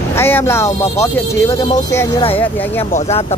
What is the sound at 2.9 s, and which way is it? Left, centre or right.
Speech, left.